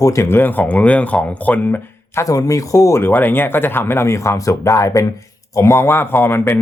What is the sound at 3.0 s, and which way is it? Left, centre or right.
Speech, left.